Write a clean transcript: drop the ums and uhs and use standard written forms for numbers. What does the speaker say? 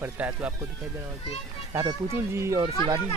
पड़ता है। तो आपको दिखाई दे रहा होगा कि यहाँ पे पुतुल जी और शिवानी।